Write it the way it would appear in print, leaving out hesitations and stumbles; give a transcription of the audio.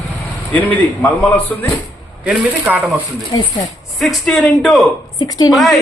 8 మల్మల్ వస్తుంది, 8 కాటన్ వస్తుంది. Yes sir. 16 into 16.